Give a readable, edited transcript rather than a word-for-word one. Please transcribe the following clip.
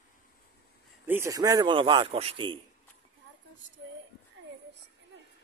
Légy, merre van a Várkastély? Várkastély? Én nem.